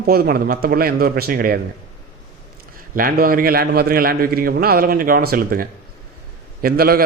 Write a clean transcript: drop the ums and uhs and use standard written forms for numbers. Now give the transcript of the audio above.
போதுமானது. மற்றபடிலாம் எந்த ஒரு பிரச்சனையும் கிடையாதுங்க. லேண்ட் வாங்குறீங்க, லேண்டு மாற்றுறீங்க, லேண்ட் விற்கிறீங்க அப்படின்னா அதில் கொஞ்சம் கவனம் செலுத்துங்க. எந்த அளவுக்கு.